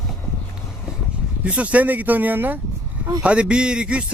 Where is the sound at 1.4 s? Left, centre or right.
Right.